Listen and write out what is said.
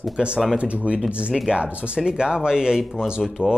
O cancelamento de ruído desligado. Se você ligar, vai aí por umas 8